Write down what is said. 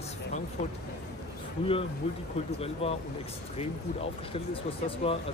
Frankfurt früher multikulturell war und extrem gut aufgestellt ist, was das war.